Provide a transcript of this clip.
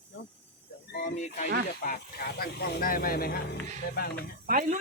พอมีใครที่จะฝากขาตั้งกล้องได้ไหมฮะได้บ้างไหมฮะ ไปลุย